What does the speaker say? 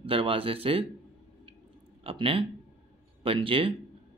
दरवाजे से अपने पंजे।